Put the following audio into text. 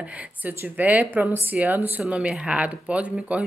Se eu estiver pronunciando o seu nome errado, pode me corrigir.